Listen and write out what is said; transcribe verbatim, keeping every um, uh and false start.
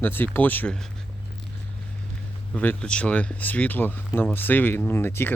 На цій почві виключили світло на масиві, ну, не тільки.